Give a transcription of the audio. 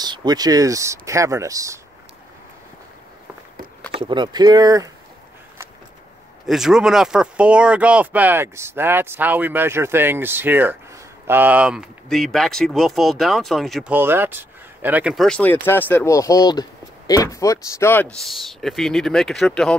Which is cavernous. Let's open up here. Is room enough for 4 golf bags? That's how we measure things here. The back seat will fold down so long as you pull that. And I can personally attest that will hold 8-foot studs if you need to make a trip to Home.